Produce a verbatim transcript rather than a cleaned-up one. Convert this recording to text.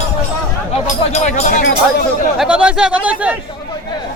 কত হয়েছে, কত হয়েছে?